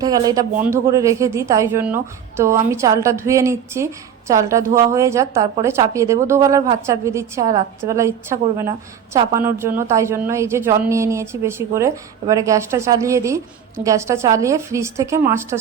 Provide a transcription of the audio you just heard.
উঠে গেলে এটা বন্ধ করে রেখে দিই, তাই জন্য। তো আমি চালটা ধুয়ে নিচ্ছি, চালটা ধোয়া হয়ে যাক, তারপরে চাপিয়ে দেবো। দুবেলার ভাত চাপিয়ে দিচ্ছি, আর রাত্রেবেলা ইচ্ছা করবে না চাপানোর জন্য, তাই জন্য এই যে জল নিয়ে নিয়েছি বেশি করে। এবারে গ্যাসটা চালিয়ে দিই। গ্যাসটা চালিয়ে ফ্রিজ থেকে মাছটা।